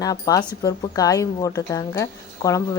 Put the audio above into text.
பாசிப்பருப்பு காயும் போட்டு தாங்க குழம்பு.